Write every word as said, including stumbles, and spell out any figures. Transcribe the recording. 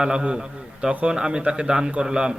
লাহু, তখন আমি তাকে দান করলাম।